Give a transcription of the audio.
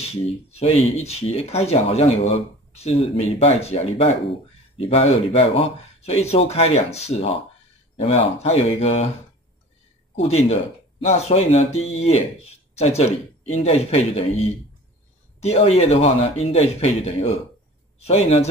期，所以一期开讲好像有个是每礼拜几啊？礼拜五、礼拜二、礼拜五哦，所以一周开两次哈，有没有？它有一个固定的，那所以呢，第一页在这里，index page 等于1，第二页的话呢，index page 等于2，所以呢。